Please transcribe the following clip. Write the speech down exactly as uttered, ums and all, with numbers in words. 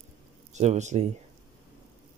So obviously.